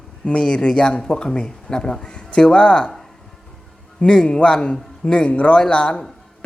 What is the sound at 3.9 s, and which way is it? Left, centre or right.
Speech, left.